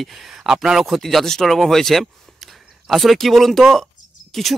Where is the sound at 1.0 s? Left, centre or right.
Centre.